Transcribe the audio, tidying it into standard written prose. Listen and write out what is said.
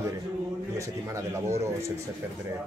Una settimana di lavoro senza perdere.